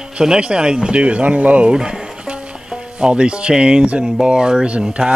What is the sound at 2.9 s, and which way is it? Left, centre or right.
A man's voice, right.